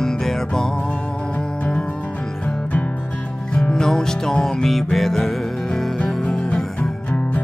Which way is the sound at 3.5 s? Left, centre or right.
Centre.